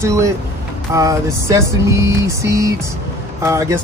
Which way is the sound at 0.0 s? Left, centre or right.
Centre.